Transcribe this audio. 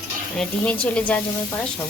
মানে ডিমের ঝোলে যা জোগাড় করা সব।